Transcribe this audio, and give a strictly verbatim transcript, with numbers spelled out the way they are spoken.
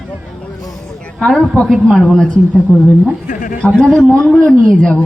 কারোর পকেট মারবো না, চিন্তা করবেন না, আপনাদের মনগুলো নিয়ে যাব।